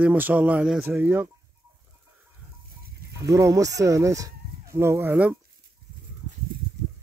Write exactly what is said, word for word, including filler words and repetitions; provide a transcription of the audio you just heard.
ما شاء الله عليها حتى هي. هادو راهما السهلات، الله اعلم.